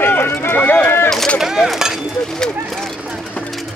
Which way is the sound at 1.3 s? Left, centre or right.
Centre.